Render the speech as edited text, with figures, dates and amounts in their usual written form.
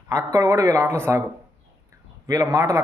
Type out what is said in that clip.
అక్కడ కూడా వీళ్ళ ఆటలు సాగు, వీళ్ళ మాటలు.